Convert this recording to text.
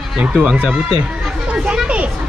Yang tu angsa putih. Oh, cantik.